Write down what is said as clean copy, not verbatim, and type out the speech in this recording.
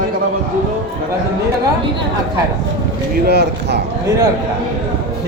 কারা বাজছিল? মীরা আর খায়রা। মীরার খা। মীরার খা।